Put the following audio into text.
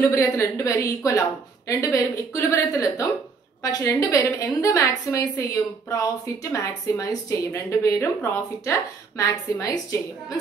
ഇക്വിലിബ്രിയത്തിൽ രണ്ടുപേരും ഈക്വൽ ആവും, രണ്ടുപേരും ഇക്വിലിബ്രിയത്തിലെത്തും. പക്ഷെ രണ്ടുപേരും എന്ത് മാക്സിമൈസ് ചെയ്യും? പ്രോഫിറ്റ് മാക്സിമൈസ് ചെയ്യും. രണ്ടുപേരും പ്രോഫിറ്റ് മാക്സിമൈസ് ചെയ്യും.